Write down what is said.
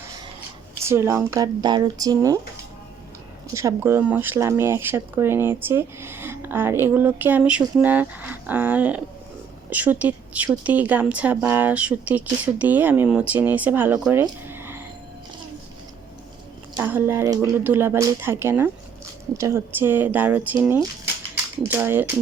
শ্রীলঙ্কার দারুচিনি, সবগুলো মশলা আমি একসাথে করে নিয়েছি। আর এগুলোকে আমি শুকনা সুতি সুতি গামছা বা সুতি কিছু দিয়ে আমি মুছে নিয়েছি ভালো করে, তাহলে আর এগুলো ধুলাবালি থাকে না। এটা হচ্ছে দারুচিনি,